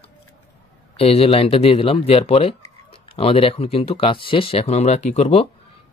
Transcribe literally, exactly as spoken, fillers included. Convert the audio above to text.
এই যে লাইনটা দিয়ে দিলাম, দেওয়ার পরে আমাদের এখন কিন্তু কাজ শেষ। এখন আমরা কি করব,